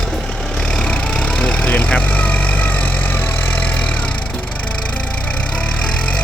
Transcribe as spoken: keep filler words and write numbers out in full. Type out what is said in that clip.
งูคืนครับ